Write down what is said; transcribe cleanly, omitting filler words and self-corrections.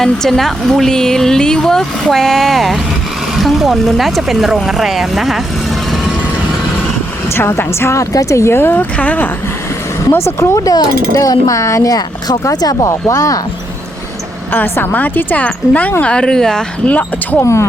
ญจนบุรีริเวอร์แคว ข้างบนนู้นน่าจะเป็นโรงแรมนะคะ ชาวต่างชาติก็จะเยอะค่ะ เมื่อสักครู่เดินเดินมาเนี่ยเขาก็จะบอกว่า สามารถที่จะนั่งเรือเลาะชม